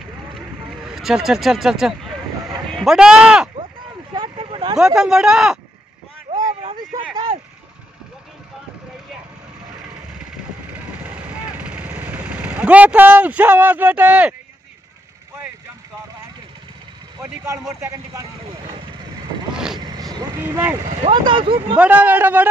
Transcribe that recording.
चल चल चल चल चल। बड़ा गौतम बड़ा। गौतम शाबाश बेटे। बड़ा बेटा बड़ा।